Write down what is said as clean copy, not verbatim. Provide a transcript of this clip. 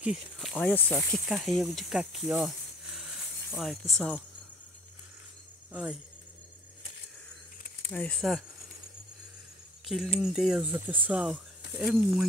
Aqui, olha só que carrego de caqui, ó. Olha, pessoal. Olha. Olha só. Que lindeza, pessoal. É muito.